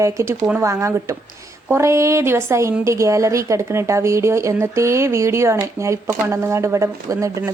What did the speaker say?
Packet കൂണ് വാങ്ങാൻ കിട്ടും. കുറേ ദിവസമായി എന്റെ ഗാലറി കിടക്കണിട്ട് ആ വീഡിയോ, എന്നത്തേ വീഡിയോ ആണ് ഞാൻ ഇപ്പോൾ കൊണ്ടുവന്നുകൊണ്ട് ഇവിടെ വന്നിടുന്നത്.